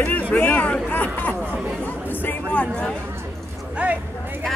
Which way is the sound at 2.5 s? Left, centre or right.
Left.